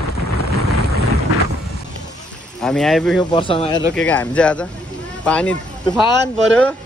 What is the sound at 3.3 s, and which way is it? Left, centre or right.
Speech, centre.